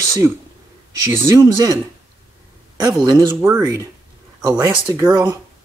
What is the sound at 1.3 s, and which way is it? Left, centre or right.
Speech, centre.